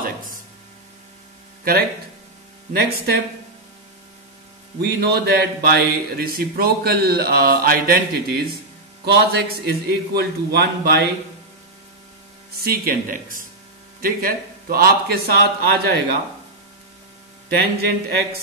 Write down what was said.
X, correct? Next step, we know that by reciprocal identities cos x is equal to 1 by secant x, ठीक है। तो आपके साथ आ जाएगा tangent x।